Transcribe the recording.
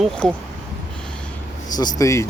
Руху. Состоїть.